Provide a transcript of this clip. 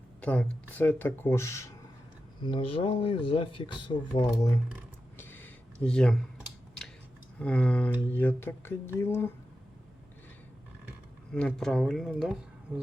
Так, це також нажали, зафіксували. Є. Є таке діло. Неправильно, да?